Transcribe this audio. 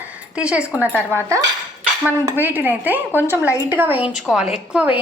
తీసేసుకున్న తర్వాత మనం వీటిని అయితే కొంచెం లైట్గా వేయించుకోవాలి, ఎక్కువ.